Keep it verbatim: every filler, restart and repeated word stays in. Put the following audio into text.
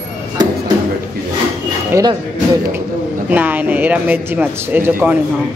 ଏଇଟା ନାଇଁ ନାଇଁ, ଏଇଟା ମେଜି ମାଛ, ଏ ଯେଉଁ କଣି। ହଁ।